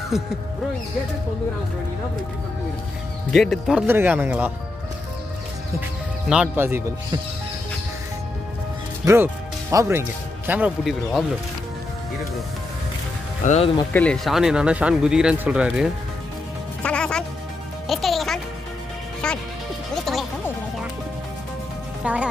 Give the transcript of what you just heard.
Bro இங்க கேட்டே திறந்துக்கிறாங்க bro. நீ என்ன ப்ரோ இப்படி பண்ணுவீங்க? கேட்டு திறந்துருக்கானுங்களா? Not possible bro. வா ப்ரோ, இங்கே கேமரா புட்டி ப்ரோ, வா ப்ரோ. இரு ப்ரோ. அதாவது மக்களே, ஷான் என்னன்னா ஷான் குதிக்கிறேன்னு சொல்கிறாரு. ஷான் ஷான் ரிஸ்க் எடுக்கிறீங்க. Shawn Shawn குதிக்கிறீங்க.